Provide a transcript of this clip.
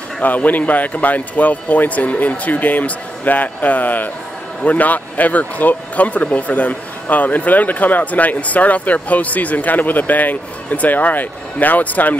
Winning by a combined 12 points in two games that were not ever comfortable for them. And for them to come out tonight and start off their postseason kind of with a bang and say, all right, now it's time.